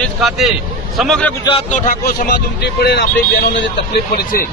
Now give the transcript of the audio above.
ખાતે સમગ્ર ગુજરાતનો ઠાકોર સમાજ ઉમટી પડે અને આપણી બહેનોને જે તકલીફ પડી છે.